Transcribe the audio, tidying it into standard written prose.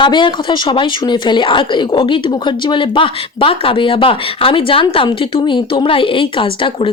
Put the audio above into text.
কাবেয়ার কথা সবাই শুনে ফেলে। আর অগিত মুখার্জি বলে, বাহ বাহ কাবেয়া বাহ, আমি জানতাম যে তোমরাই এই কাজটা করে।